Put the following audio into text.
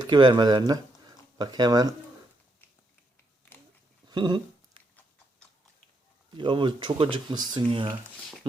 Tepki vermelerine. Bak hemen. Ya bu çok acıkmışsın ya.